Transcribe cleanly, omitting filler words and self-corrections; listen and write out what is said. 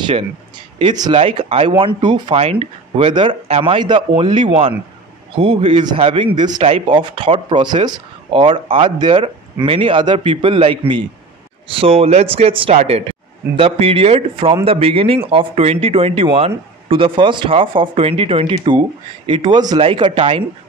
It's like I want to find whether am I the only one who is having this type of thought process or are there many other people like me. So let's get started. The period from the beginning of 2021 to the first half of 2022, it was like a time